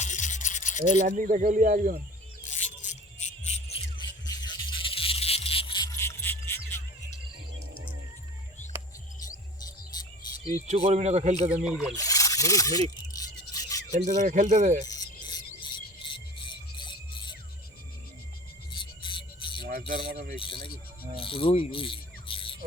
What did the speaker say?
এই ল্যান্ডিংটা কেউ লিয়ে একজন। ইচ্ছু করবি না, ওকে খেলতে দে। মিরগেল। মিরিক মিরিক। খেলতে দে, খেলতে দে। ময়দার মতো মিরিকটা নাকি? রুই রুই।